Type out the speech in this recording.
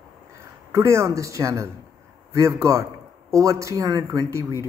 Today on this channel, we have got over 320 videos.